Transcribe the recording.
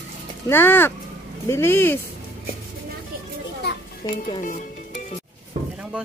Nak! Bilis! Thank you, anak. Parang.